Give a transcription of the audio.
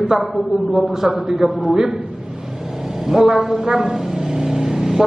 Sekitar pukul 21.30 WIB melakukan.